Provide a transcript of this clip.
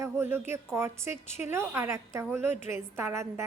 হলো গিয়ে কটসেট ছিল আর একটা হলো ড্রেস। দাঁড়ান।